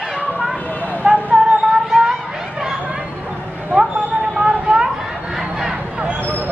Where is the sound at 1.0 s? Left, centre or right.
Right.